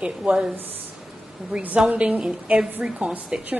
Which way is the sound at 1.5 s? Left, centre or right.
Right.